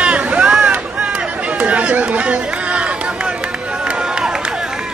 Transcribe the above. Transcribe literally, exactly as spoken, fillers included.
Okey, masa, masa.